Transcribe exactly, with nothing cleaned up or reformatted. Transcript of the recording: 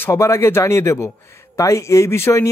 সবার আগে জানিয়ে দেব। তাই এই বিষয় নিয়ে।